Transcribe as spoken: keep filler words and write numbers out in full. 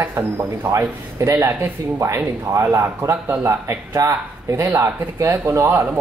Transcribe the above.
Hình bằng điện thoại. Thì đây là cái phiên bản điện thoại là Kodak tên là Extra. Thì thấy là cái thiết kế của nó là nó.